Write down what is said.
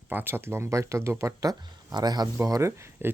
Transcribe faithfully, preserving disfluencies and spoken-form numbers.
পাঁচ হাত লম্বা একটা দোপাট্টা, আড়াই হাত বহরের। এই।